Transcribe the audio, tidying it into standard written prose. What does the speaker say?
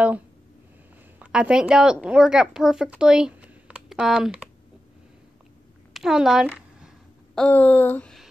I think that'll work out perfectly. Hold on.